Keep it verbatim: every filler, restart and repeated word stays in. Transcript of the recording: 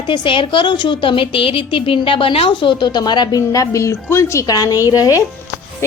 Share કરું છું, તમે તે રીતે ભીંડા બનાવશો તો તમારા ભીંડા બિલકુલ ચીકણા નહીં રહે.